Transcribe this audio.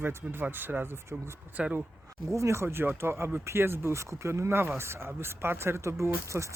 Powiedzmy 2-3 razy w ciągu spaceru. Głównie chodzi o to, aby pies był skupiony na was, aby spacer to było coś,